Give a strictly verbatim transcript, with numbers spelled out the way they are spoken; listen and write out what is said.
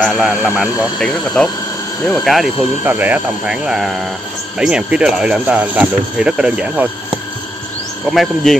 Là, là, là mạnh và phát triển rất là tốt. Nếu mà cá địa phương chúng ta rẻ tầm khoảng là bảy ngàn ký trở lại là chúng ta làm được thì rất là đơn giản thôi. Có mấy công viên.